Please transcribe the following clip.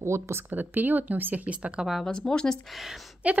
Отпуск в этот период, не у всех есть таковая возможность. Это